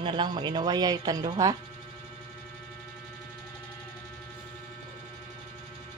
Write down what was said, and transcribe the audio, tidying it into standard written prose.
Na lang mag-inawayay tanduha.